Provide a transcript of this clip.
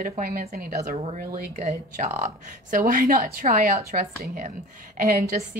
Appointments, and he does a really good job. So why not try out trusting him and just see